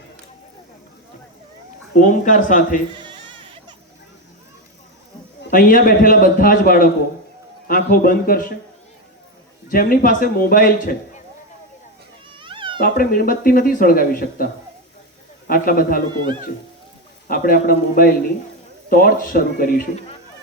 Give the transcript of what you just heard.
ઓમકાર સાથે અહીંયા બેઠેલા બધા જ બાળકો આંખો બંધ કરશે. જેમની પાસે મોબાઈલ છે, તો આપણે મીણબત્તી નથી સળગાવી શકતા આટલા બધા લોકો વચ્ચે. આપણે આપણા મોબાઈલની ટોર્ચ શરૂ કરીશું.